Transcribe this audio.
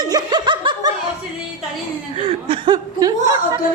Kukuha si Talin nandun. Kukuha.